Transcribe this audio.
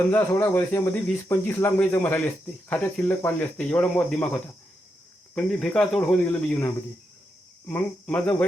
15-16 वर्षामध्ये 20-25 लाख मध्ये जमा झाले असते, खात्यात शिल्लक पाडले असते, एवढा मोठा दिमाग होता. पण मी भिकारचोट होऊन गेलो मी जीवनामध्ये. मग माझं वय.